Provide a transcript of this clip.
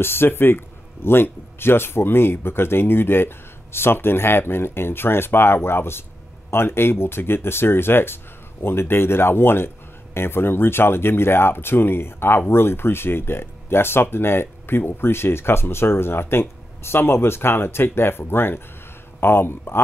Specific link just for me because they knew that something happened and transpired where I was unable to get the Series X on the day that I wanted, and for them to reach out and give me that opportunity, I really appreciate that. That's something that people appreciate, is customer service, and I think some of us kind of take that for granted.